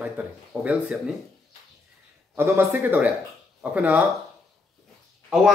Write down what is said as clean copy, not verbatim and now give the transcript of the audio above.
ꯍꯥꯏꯇꯥꯔꯦ, ꯑꯣꯚꯦꯜ ꯁꯦꯞꯅꯤ꯫ ꯑꯗꯣ ꯃꯁꯤ ꯀꯩꯗꯧꯔꯦ? ꯑꯩꯈꯣꯏꯅ।